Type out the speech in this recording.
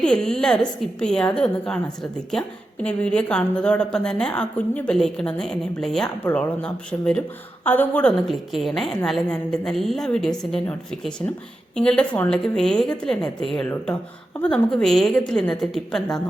എല്ലാവരും സ്കിപ്പ് ചെയ്യാതെ ഒന്ന് കാണാൻ ശ്രദ്ധിക്കുക. പിന്നെ വീഡിയോ കാണുന്നതോടൊപ്പം തന്നെ ആ കുഞ്ഞു ബെല്ലൈക്കണൊന്ന് എനേബിൾ ചെയ്യുക. അപ്പോൾ ഓളൊന്ന് ഓപ്ഷൻ വരും, അതും കൂടെ ഒന്ന് ക്ലിക്ക് ചെയ്യണേ. എന്നാലേ ഞാൻ എന്റെ എല്ലാ വീഡിയോസിന്റെ നോട്ടിഫിക്കേഷനും നിങ്ങളുടെ ഫോണിലേക്ക് വേഗത്തിൽ തന്നെ എത്തുകയുള്ളൂ കേട്ടോ. അപ്പോൾ നമുക്ക് വേഗത്തിൽ ഇന്നത്തെ ടിപ്പ് എന്താണെന്ന്